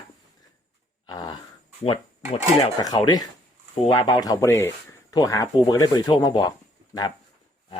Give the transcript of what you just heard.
งวดที่แล้วกับเขาดิปูว่าเบาเถาเบรโทรหาปูบ่ได้บริโทรมาบอกนะครับ